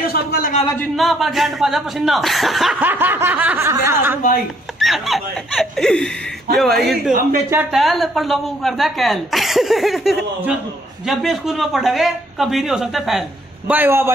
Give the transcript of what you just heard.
सबका लगा हुआ जिन्ना पर गैंड पाजा पसीना। भाई ये भाई हम बेचा टैल पर लोगों को करता है कैल। जब भी स्कूल में पढ़ेंगे कभी नहीं हो सकते फैल। भाई वाह।